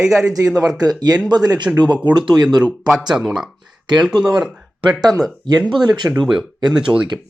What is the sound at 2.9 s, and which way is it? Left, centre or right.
Speech, centre.